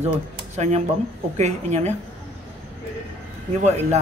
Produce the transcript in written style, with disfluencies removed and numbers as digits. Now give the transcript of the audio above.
Rồi sau anh em bấm OK anh em nhé. Như vậy là.